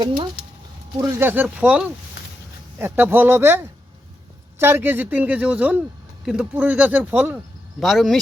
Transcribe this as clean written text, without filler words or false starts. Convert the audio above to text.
না, পুরুষ গাছের ফল, একটা ফল হবে 4 কেজি 3 কেজি ওজন, কিন্তু পুরুষ গাছের ফল 12।